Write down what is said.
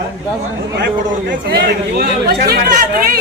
ಒಂದ್ ತಿಂಗ್ಳಾತ್ರಿ.